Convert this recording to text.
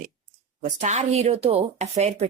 ఒక స్టార్ హీరోతో అఫైర్.